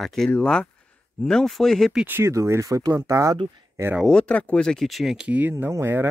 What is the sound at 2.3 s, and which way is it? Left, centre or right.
Speech, right.